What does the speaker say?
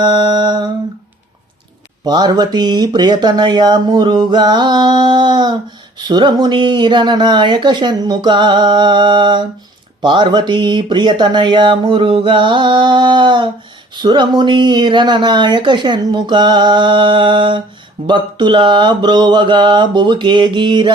పార్వతీ ప్రియతనయ మురుగా, సురముని రణనాయక షణ్ముఖ. పార్వతీ ప్రియతనయ మురుగా, సురముని రణనాయక షణ్ముఖ. భక్తుల బ్రోవగా బువుకేగీర.